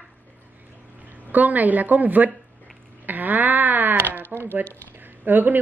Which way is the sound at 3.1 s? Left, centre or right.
Right.